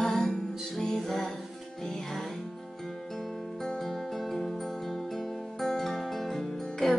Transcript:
Ones we left behind.